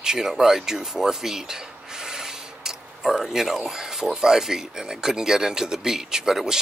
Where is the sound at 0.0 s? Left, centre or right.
Centre.